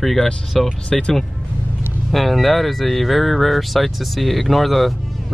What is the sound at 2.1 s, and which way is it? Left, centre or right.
Speech, centre.